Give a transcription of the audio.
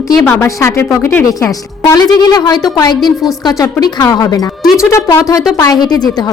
লুকিয়ে বাবার শার্টের পকেটে রেখে আসলাম। কলেজে গেলে হয়তো কয়েকদিন ফুচকা চটপটি খাওয়া হবে না, কিছুটা পথ হয়তো পায়ে হেঁটে যেতে হবে।